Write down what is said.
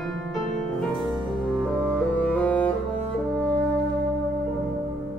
(no speech)